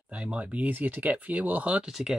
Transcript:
They might be easier to get for you or harder to get.